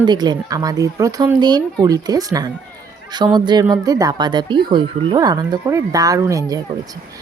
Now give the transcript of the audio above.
দেখলেন আমাদের প্রথম দিন পুরীতে স্নান, সমুদ্রের মধ্যে দাপাদাপি হই হুল্লোড় আনন্দ করে দারুণ এনজয় করেছি।